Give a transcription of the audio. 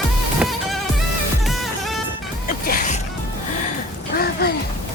Apa ni?